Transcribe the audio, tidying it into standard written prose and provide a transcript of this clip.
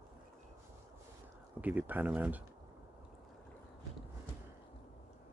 I'll give you a pan around.